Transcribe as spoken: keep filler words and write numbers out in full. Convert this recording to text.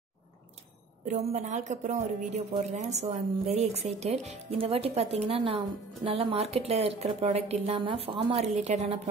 ரொம்ப நாளுக்கு அப்புறம் ஒரு வீடியோ போடுறேன். So I'm very excited. இந்த வாட்டி பார்த்தீங்கன்னா நான் நல்லா மார்க்கெட்டில் இருக்கிற ப்ராடக்ட் இல்லாமல் ஃபார்மா ரிலேட்டடான.